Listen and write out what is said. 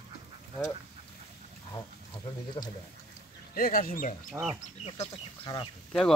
হাসল দিলে তো হলো। এ কাশিম ভাই, লোকটা তো খুব খারাপ। কে গো?